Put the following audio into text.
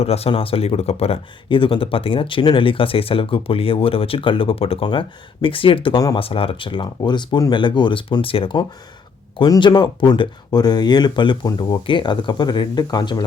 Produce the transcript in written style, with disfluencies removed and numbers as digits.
ஒரு ரசம் நான் சொல்லி கொடுக்க போகிறேன். இதுக்கு வந்து பார்த்திங்கன்னா சின்ன நெல்லிக்காய் சைஸ் அளவுக்கு புளியை ஊற வச்சு கல்லுப்பு போட்டுக்கோங்க. மிக்ஸி எடுத்துக்கோங்க, மசாலா அரைச்சிடலாம். ஒரு ஸ்பூன் மிளகு, ஒரு ஸ்பூன் சீரகம், கொஞ்சமாக பூண்டு, ஒரு 7 பல்லு பூண்டு ஓகே. அதுக்கப்புறம் 2 காஞ்ச மிளகாய்.